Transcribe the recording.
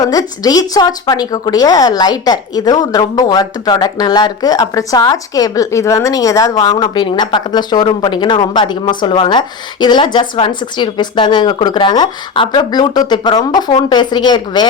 வந்து recharge பண்ணிக்கக்கூடிய lighter, இதுவும் ரொம்ப ஒர்த் ப்ராடக்ட், நல்லா இருக்கு. அப்புறம் சார்ஜ் கேபிள், இது வந்து நீங்கள் ஏதாவது வாங்கணும் அப்படின்னீங்கன்னா பக்கத்தில் ஷோரூம் போனீங்கன்னா ரொம்ப அதிகமாக சொல்லுவாங்க. இதெல்லாம் ஜஸ்ட் 160 ருபீஸ் தாங்க இங்கே கொடுக்குறாங்க. அப்புறம் ப்ளூடூத், இப்போ ரொம்ப ஃபோன் பேசுறீங்க, எனக்கு.